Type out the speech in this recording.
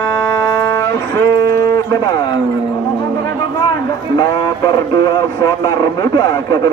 Sumedang. Nomor 2 Sonar Muda.